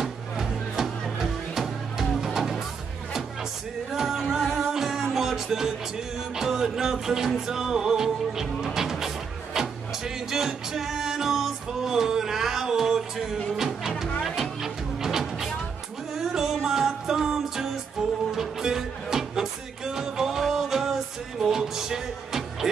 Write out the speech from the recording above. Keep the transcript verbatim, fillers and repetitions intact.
Sit around and watch the tube, but nothing's on. Change the channels for an hour or two. Twiddle my thumbs just for a bit. I'm sick of all the same old shit.